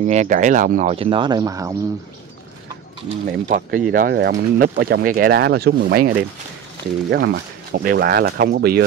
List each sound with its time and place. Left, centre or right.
0.0 s speech: right; by 1.8 s centre
3.3 s speech: right